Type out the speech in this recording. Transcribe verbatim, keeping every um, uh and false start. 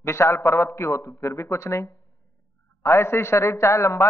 विशाल पर्वत की हो तो फिर भी कुछ नहीं। ऐसे ही शरीर चाहे लंबा।